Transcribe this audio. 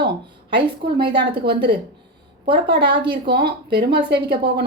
High school மைதானத்துக்கு வந்துரு. புறப்பாடு ஆகியிருக்கோம், பெருமாள் சேவிக்க போகணும்.